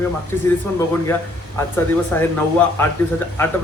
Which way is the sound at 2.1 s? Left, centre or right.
Centre.